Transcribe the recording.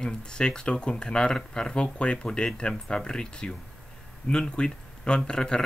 In sexto cum cenaret parvoque pudentem Fabricium. Nunquid? Non.